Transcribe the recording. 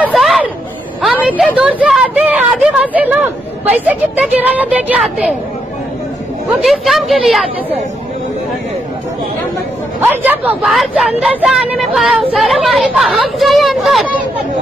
Sir, हम इतने दूर से आते हैं, आदिवासी लोग पैसे कितने किराया दे के आते हैं, वो किस काम के लिए आते सर? और जब बाहर से अंदर से आने में शर्म आई तो हम जाए अंदर।